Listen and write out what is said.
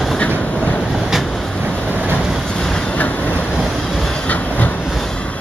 (no speech)